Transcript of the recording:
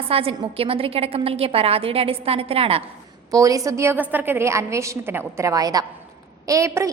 സാജൻ മുഖ്യമന്ത്രിക്കടക്കം നൽകിയ പരാതിയുടെ അടിസ്ഥാനത്തിലാണ് പോലീസ് ഉദ്യോഗസ്ഥർക്കെതിരെ അന്വേഷണത്തിന് ഉത്തരവായത്. ഏപ്രിൽ